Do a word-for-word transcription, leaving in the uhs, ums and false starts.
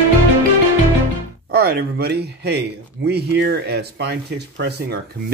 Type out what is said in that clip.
All right, everybody. Hey, we here at Spine Ticks Pressing are committed.